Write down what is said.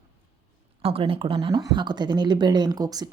ಒಗ್ಗರಣೆ ಕೂಡ ನಾನು ಹಾಕೋತಾ ಇದ್ದೀನಿ. ಇಲ್ಲಿ ಬೇಳೆ ಏನು ಕೂಗ್ಸಿಟ್ಟು.